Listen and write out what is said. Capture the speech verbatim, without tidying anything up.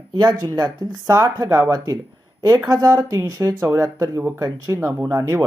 या जिल्ह्यातील साठ गावातील एक हजार तीनशे चौऱ्याहत्तर युवकांची नमुना निवड.